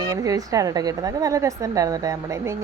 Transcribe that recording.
ഇങ്ങനെ ചോദിച്ചിട്ടാണ് കേട്ടോ കിട്ടുന്നത്. അതൊക്കെ നല്ല രസമുണ്ടായിരുന്നു കേട്ടോ. നമ്മുടെ.